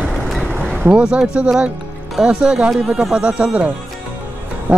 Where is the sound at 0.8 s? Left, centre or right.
Centre.